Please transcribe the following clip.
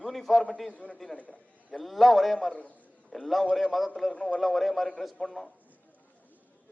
Uniformity is unity நினைக்கிறேன். எல்லாம் ஒரே மாதிரி இருக்கணும், எல்லாம் ஒரே மதத்துல இருக்கணும், எல்லாம் ஒரே மாதிரி ட்ரெஸ் பண்ணணும்.